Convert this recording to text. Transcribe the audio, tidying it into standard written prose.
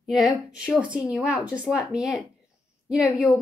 Shutting you out. Just let me in. You know, you're